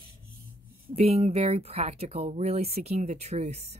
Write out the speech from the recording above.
Being very practical, really seeking the truth.